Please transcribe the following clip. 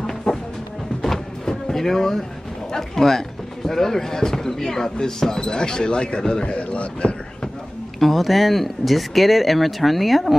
You know what? What? That other hat's going to be about this size. I actually like that other hat a lot better. Well, then just get it and return the other one.